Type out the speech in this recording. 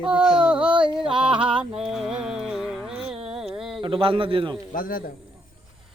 ওই রাহানে। একটু বাজনা দিয়ে নাও। বাজনা দাও।